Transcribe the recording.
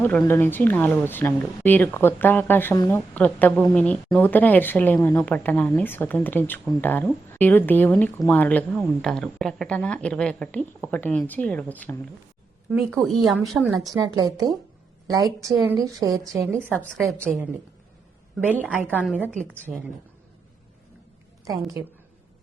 2 నుంచి 4 వచనములు. వీరు కొత్త ఆకాశమును, క్రొత్త భూమిని, నూతన యెరూషలేమును పట్టణాన్ని స్వతంత్రించుకుంటారు. వీరు దేవుని కుమారులుగా ఉంటారు. ప్రకటన 21:1 నుంచి 7 వచనములు. మీకు ఈ అంశం నచ్చినట్లయితే లైక్ చేయండి, షేర్ చేయండి, సబ్స్క్రైబ్ చేయండి, బెల్ ఐకాన్ మీద క్లిక్ చేయండి. Thank you.